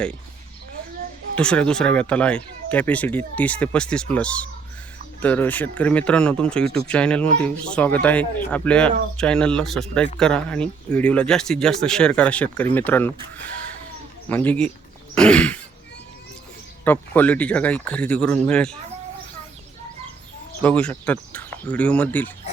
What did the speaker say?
आहे. दुसऱ्या दुसऱ्या व्यताला आहे. कॅपॅसिटी 30 ते 35 प्लस. तर शेतकरी मित्रांनो, तुमचं यूट्यूब चॅनलमध्ये स्वागत आहे. आपल्या चॅनलला सबस्क्राईब करा आणि व्हिडिओला जास्तीत जास्त शेअर करा शेतकरी मित्रांनो, म्हणजे की टॉप क्वालिटीच्या काही खरेदी करून मिळेल. बघू शकतात व्हिडिओमधील.